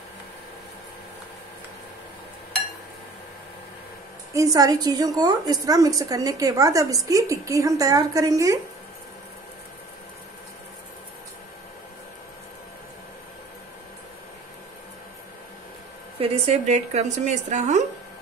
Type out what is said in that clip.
इन सारी चीज़ों को इस तरह मिक्स करने के बाद अब इसकी टिक्की हम तैयार करेंगे। फिर इसे ब्रेड क्रम्स में इस तरह हम